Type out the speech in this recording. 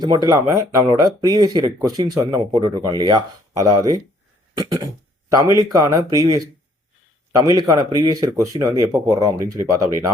இது மட்டும் இல்லாமல் நம்மளோட previous year questions வந்து நம்ம போட்டுட்ருக்கோம் இல்லையா? அதாவது தமிழுக்கான previous year question வந்து எப்போ போடுறோம் அப்படின்னு சொல்லி பார்த்தோம் அப்படின்னா,